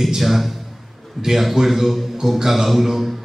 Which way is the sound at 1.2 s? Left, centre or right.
Centre.